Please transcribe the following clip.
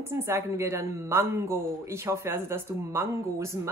Sagen wir dann Mango. Ich hoffe also, dass du Mangos